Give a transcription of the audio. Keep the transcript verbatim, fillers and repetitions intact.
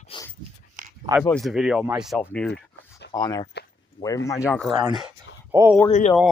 I posted a video of myself nude on there, waving my junk around. Oh, we're gonna get all.